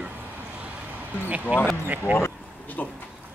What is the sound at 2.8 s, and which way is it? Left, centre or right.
Speech, left.